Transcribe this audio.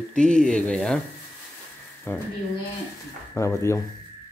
Ti ko ya. Mana buat yung?